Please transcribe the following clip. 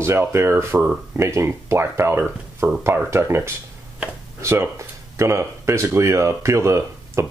Out there for making black powder for pyrotechnics. So, gonna basically peel the